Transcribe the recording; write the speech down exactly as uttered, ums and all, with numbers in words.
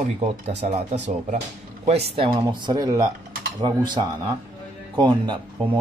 Ricotta salata sopra. Questa è una mozzarella ragusana con pomodoro.